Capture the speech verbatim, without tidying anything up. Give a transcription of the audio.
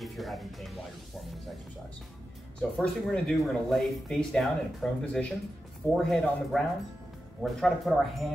If you're having pain while you're performing this exercise. So first thing we're gonna do, we're gonna lay face down in a prone position, forehead on the ground. We're gonna try to put our hand